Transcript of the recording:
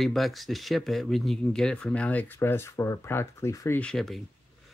Bucks to ship it when you can get it from AliExpress for practically free shipping.